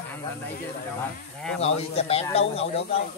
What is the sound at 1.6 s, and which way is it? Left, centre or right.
Speech, centre.